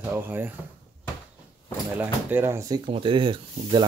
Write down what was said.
Esa hoja ya. Ponerlas enteras así como te dije, de la